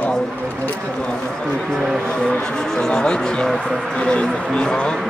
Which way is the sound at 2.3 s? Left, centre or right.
Centre.